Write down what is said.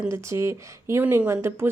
இருந்துச்சு. ஈவினிங் வந்து பூஜை.